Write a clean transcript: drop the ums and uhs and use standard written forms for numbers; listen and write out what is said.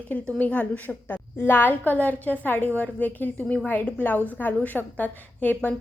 देखील तुम्ही घालू शकता. लाल कलरच्या साडीवर देखील तुम्ही व्हाईट ब्लाऊज घालू शकतात. हे पण.